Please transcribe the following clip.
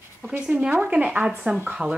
Okay, so now we're gonna add some color.